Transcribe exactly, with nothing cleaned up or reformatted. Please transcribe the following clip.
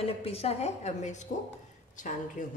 मैंने पीसा है, अब मैं इसको छान रही हूँ।